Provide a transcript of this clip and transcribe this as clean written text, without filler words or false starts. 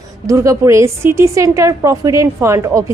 দুর্গাপুরে city centre provident fund office.